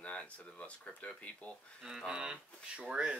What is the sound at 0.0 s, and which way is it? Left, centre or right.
Speech, left.